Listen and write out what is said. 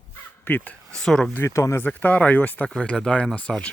Під 42 тони з гектара, і ось так виглядає насадження.